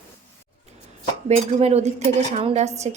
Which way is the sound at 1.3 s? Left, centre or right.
Right.